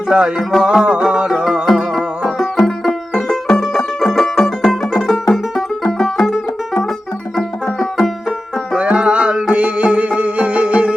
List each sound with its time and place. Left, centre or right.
0.1 s music: right
1.6 s music: centre
2.2 s music: centre
7.3 s music: centre
8.7 s music: right